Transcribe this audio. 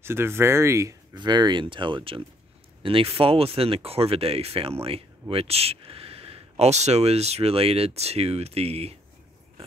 So they're very, very intelligent. And they fall within the Corvidae family, which also is related to the